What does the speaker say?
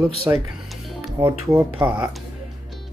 Looks like all tore apart.